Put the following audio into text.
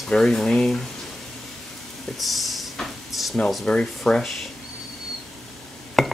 Very lean. It smells very fresh.